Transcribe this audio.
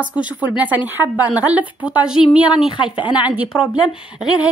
Parce que شوفوا البنات، راني حابة نغلف ال potager mais راني خايفة، أنا عندي problème غير.